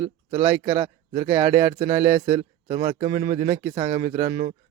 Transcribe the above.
तर लाईक करा. जर काही अडीअडचण आली असेल तर मला कमेंटमध्ये नक्की सांगा मित्रांनो.